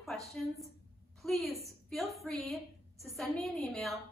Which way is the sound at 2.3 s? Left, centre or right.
Centre.